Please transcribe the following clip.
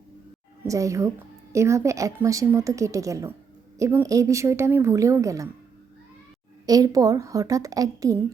যাই হোক, এভাবে এক মাসের মতো কেটে গেল এবং এই বিষয়টা আমি ভুলেও গেলাম। এরপর হঠাৎ একদিন।